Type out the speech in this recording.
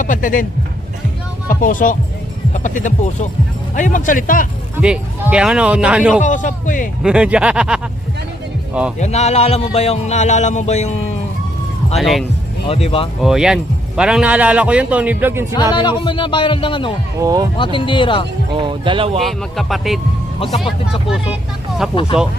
Kapatid din. Sa puso. Kapatid ng puso. Ayaw magsalita. Hindi. Kaya ano, nano. Kinakausap ko eh. Oh. Yan, naalala mo ba yung ano? Alin? Oh, di ba? Oh, yan. Parang naalala ko yun, Tony Vlog, yung sinabi mo. Naalala ko man na viral ng ano, Oo. mga tindera. Oh, dalawa. Magkapatid Magkapatid sa puso. sa puso.